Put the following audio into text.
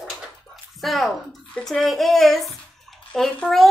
So, today is April.